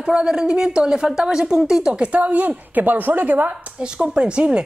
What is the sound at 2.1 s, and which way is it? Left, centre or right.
A woman's voice, right.